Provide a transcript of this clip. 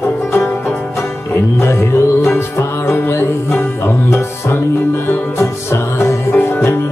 In the hills far away, on the sunny mountainside, many.